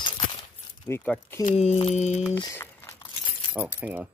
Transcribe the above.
We've got keys. Oh, hang on.